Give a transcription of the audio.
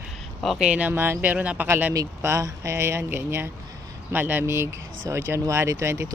Okay naman, pero napakalamig pa. Kaya yan, ganyan. Malamig. So, January 22.